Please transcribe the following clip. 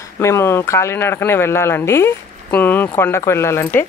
మేము కాలినడకనే వెళ్ళాలండి కొండకు వెళ్ళాలంటే.